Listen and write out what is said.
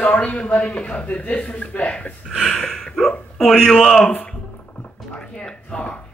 Aren't even letting me cut the disrespect. What do you love? I can't talk.